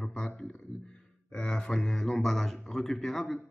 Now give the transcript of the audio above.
عفوا l'emballage récupérable.